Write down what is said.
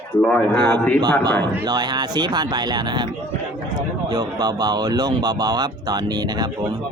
150 ผ่านไป 150 ผ่านไปแล้วนะครับ ยกเบาๆ ลงเบาๆ ครับ ตอนนี้นะครับผม